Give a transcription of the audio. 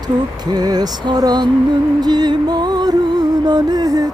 어떻게 살았는지 말은 안.